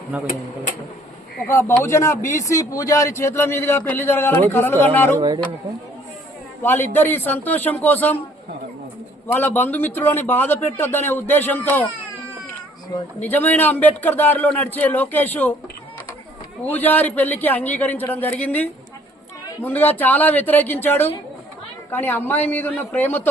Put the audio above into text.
ఒక బహుజన బీసీ పూజారి చేతుల మీదుగా పెళ్లి జరగాలని కలలు కన్నారు. వాళ్ళిద్దరి సంతోషం కోసం, వాళ్ళ బంధుమిత్రులని బాధ పెట్టొద్దనే ఉద్దేశంతో నిజమైన అంబేద్కర్ దారిలో నడిచే లోకేష్ పూజారి పెళ్లికి అంగీకరించడం జరిగింది. ముందుగా చాలా వ్యతిరేకించాడు, కానీ అమ్మాయి మీద ఉన్న ప్రేమతో.